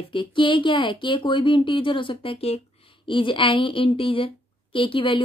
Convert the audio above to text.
के क्या है, के कोई भी इंटीजर हो सकता है, k is any integer, k की वैल्यू।